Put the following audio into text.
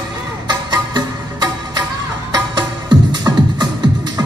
(no speech)